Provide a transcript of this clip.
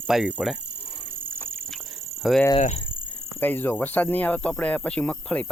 પાવી પડે. હવે કઈ જો વરસાદ નહીં આવે તો આપણે પછી મગફળી.